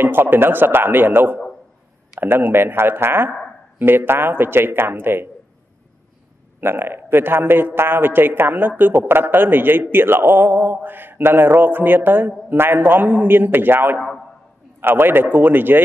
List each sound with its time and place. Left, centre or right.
0.0 s a man's voice: right
6.6 s a man's voice: right